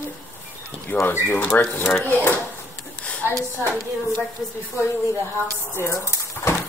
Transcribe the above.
You always give him breakfast, right? Yeah. I just try to give him breakfast before he leave the house still.